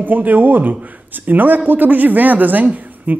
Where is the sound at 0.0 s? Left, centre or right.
Right.